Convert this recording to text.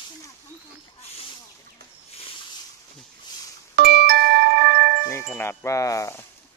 นี่ขนาดว่า